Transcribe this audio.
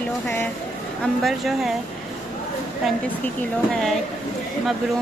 Kilo है। अंबर जो है 35 की किलो है। मबरूम।